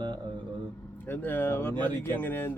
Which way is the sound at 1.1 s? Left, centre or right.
Left.